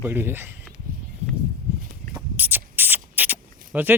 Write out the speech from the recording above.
પડ્યું છે. પછી.